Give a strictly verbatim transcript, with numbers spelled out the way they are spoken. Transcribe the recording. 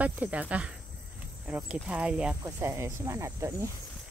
밭에다가 이렇게 다알리아 꽃을 심어놨더니.